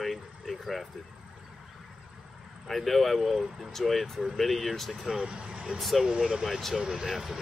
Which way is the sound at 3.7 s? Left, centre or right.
Centre.